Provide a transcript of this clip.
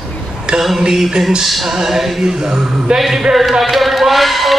Down deep inside you. Thank you very much, everyone.